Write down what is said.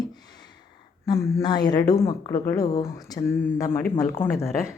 ನನ್ನ ಎರಡೂ ಮಕ್ಕಳುಗಳು ಚೆಂದ ಮಾಡಿ ಮಲ್ಕೊಂಡಿದ್ದಾರೆ.